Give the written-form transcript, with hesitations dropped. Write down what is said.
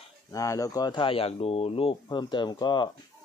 แล้วก็ถ้าอยากดูรูปเพิ่มเติมก็